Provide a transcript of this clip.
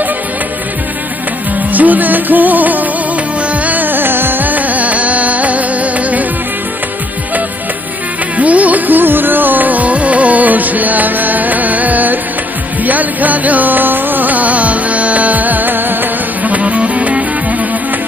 Qune kue bukurosh jame djal kalone.